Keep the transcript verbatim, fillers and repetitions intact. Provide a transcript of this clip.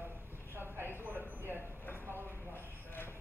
Шанхай, город, где расположен ваш.